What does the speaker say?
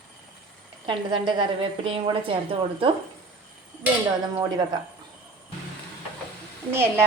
2 തണ്ട് കറിവേപ്പിലയും കൂടെ ചേർത്ത് കൊടുത്തു. വീണ്ടും ഒന്ന് മൂടി വെക്കാം. ഇനി എല്ലാം.